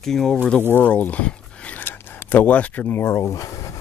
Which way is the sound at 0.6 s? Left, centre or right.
Left.